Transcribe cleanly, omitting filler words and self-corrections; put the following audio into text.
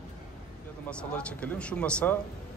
Ya da masaları çekelim. Şu masa.